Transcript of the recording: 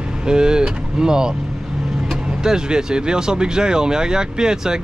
No. Też wiecie, dwie osoby grzeją, jak piecek.